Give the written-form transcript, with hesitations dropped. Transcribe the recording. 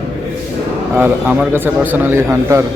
আর আমার কাছে personally Hunter.